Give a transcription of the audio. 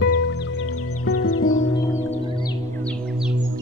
(no speech)